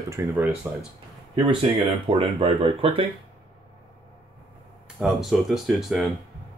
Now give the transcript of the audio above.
Between the various slides. Here we're seeing it import in very, very quickly. So at this stage then,